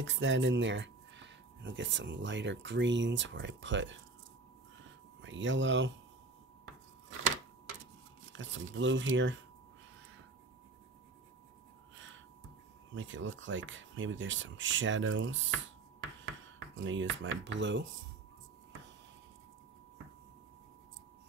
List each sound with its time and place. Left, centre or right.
0.0 s speech: right
5.2 s speech: right
8.3 s speech: right
12.9 s speech: right
16.5 s speech: right